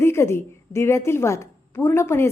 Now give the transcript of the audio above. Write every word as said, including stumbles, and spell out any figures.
कधी कधी दिव्यातील वात पूर्णपणे.